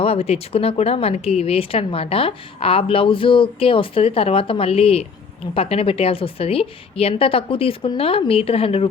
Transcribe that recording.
అవి తెచ్చుకున్నా కూడా మనకి వేస్ట్ అనమాట. ఆ బ్లౌజుకే వస్తుంది, తర్వాత మళ్ళీ పక్కన పెట్టేయాల్సి వస్తుంది. ఎంత తక్కువ తీసుకున్నా మీటర్ 100.